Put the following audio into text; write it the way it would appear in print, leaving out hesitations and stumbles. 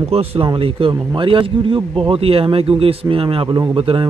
को अस्सलाम वालेकुम। हमारी आज की वीडियो बहुत ही अहम है क्योंकि इसमें हमें आप लोगों को बताने।